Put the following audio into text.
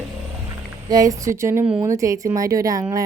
Guys, ചുച്ചുവിന് 3 ചേച്ചിമാരും ഒരു ആങ്ങളെ.